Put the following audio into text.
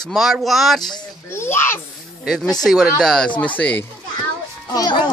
Smartwatch? Yes. Let me see what it does. Let me see.